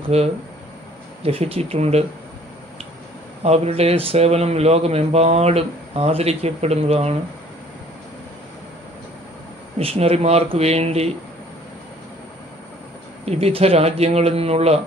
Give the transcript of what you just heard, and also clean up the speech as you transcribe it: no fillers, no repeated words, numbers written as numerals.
ലഭിച്ചിട്ടുണ്ട്. അവരുടെ സേവനം ലോകമെമ്പാടും ആദരിക്കപ്പെടുന്നതാണ്. മിഷണറിമാർക്ക് വേണ്ടി വിവിധ രാജ്യങ്ങളിൽ നിന്നുള്ള